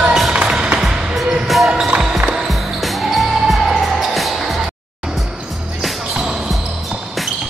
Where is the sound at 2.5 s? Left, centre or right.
Centre.